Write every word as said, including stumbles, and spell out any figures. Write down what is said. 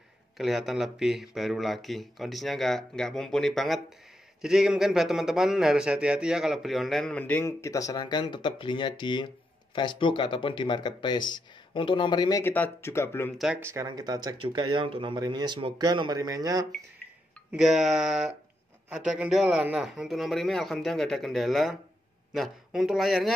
kelihatan lebih baru lagi. Kondisinya nggak nggak mumpuni banget. Jadi mungkin buat teman-teman harus hati-hati ya kalau beli online, mending kita sarankan tetap belinya di Facebook ataupun di marketplace. Untuk nomor I M E I kita juga belum cek, sekarang kita cek juga ya untuk nomor I M E I-nya. Semoga nomor I M E I-nya nggak ada kendala. Nah, untuk nomor I M E I alhamdulillah nggak ada kendala. Nah, untuk layarnya